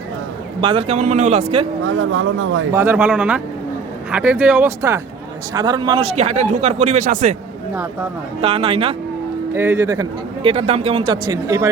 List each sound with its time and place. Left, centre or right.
0.6 s a man's voice: right
1.8 s speech: right
2.7 s a man's voice: centre; by 7.3 s right
8.4 s a man's voice: right
9.6 s a man's voice: centre